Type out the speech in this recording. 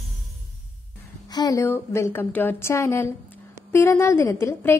Hello, welcome to our channel. പിറന്നാൾ ദിനത്തിൽ.